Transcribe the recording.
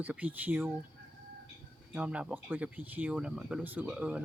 กับพี่คิว ยอมรับว่าคุยกับพี่คิวแล้วมันก็รู้สึกว่าเออ